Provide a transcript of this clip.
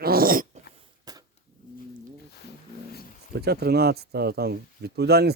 Стаття 13, там відповідальність.